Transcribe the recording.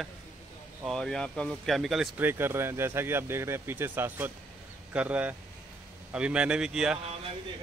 और यहाँ पे हम लोग केमिकल स्प्रे कर रहे हैं, जैसा कि आप देख रहे हैं पीछे शाश्वत कर रहा है, अभी मैंने भी किया।